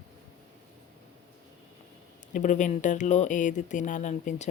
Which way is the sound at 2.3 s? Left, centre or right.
Left.